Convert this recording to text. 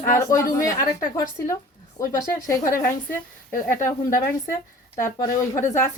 আর ওই রুমে আরেকটা ঘর ছিল ওই পাশে, সেই ঘরে ভাঙছে, একটা হুন্ডা ভাঙছে। তারপরে ওই ঘরে যা।